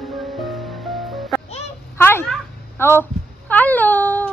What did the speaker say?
Hi. Oh, hello.